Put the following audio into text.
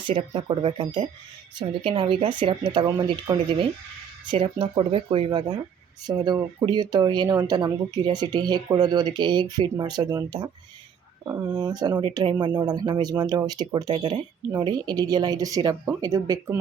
ಸಿರಪ್ನ ಕೊಡಬೇಕಂತೆ. So ಅದಕ್ಕೆ ನಾವೀಗ ಸಿರಪ್ನ ತೊಗೊಂಬಂದು ಇಟ್ಕೊಂಡಿದ್ದೀವಿ. ಸಿರಪ್ನ ಕೊಡಬೇಕು ಇವಾಗ. ಸೊ ಅದು ಕುಡಿಯುತ್ತೋ ಏನೋ ಅಂತ ನಮಗೂ ಕ್ಯೂರಿಯಾಸಿಟಿ, ಹೇಗೆ ಕೊಡೋದು, ಅದಕ್ಕೆ ಹೇಗೆ ಫೀಡ್ ಮಾಡಿಸೋದು ಅಂತ. ಸೊ ನೋಡಿ, ಟ್ರೈ ಮಾಡಿ ನೋಡೋಣ. ನಮ್ಮ ಯಜಮಾನ್ರು ಔಷಧಿ ಕೊಡ್ತಾಯಿದ್ದಾರೆ. ನೋಡಿ, ಇಲ್ಲಿದೆಯಲ್ಲ, ಇದು ಸಿರಪ್ಪು, ಇದು ಬೆಕ್ಕು.